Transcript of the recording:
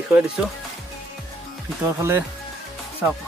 দেখুৱাই দিছোঁ ভিতৰৰ ফালে চাওক।